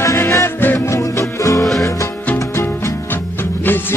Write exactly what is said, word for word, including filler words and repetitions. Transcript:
En este mundo cruel. Ni